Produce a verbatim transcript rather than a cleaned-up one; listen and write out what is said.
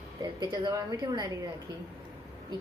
तर त्याच्याजवळ आम्ही ठेवणार आहे राखी.